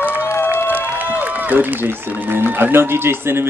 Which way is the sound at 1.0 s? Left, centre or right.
Right.